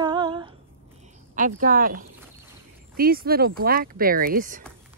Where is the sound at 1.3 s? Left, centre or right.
Right.